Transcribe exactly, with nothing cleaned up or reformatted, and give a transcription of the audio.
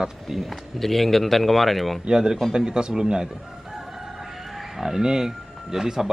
Seperti ini. Jadi yang genten kemarin ya, Bang? Ya, dari konten kita sebelumnya itu. Nah, ini jadi sahabat.